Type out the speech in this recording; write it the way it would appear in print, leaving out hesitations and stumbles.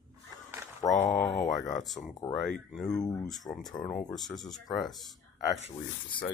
Bro, I got some great news from Turnover Scissors Press. Actually, it's the